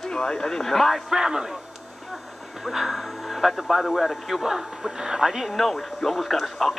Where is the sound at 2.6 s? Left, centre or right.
Centre.